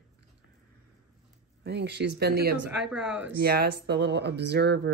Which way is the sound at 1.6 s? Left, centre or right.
Right.